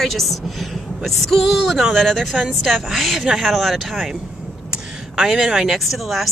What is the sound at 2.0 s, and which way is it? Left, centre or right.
Speech, centre.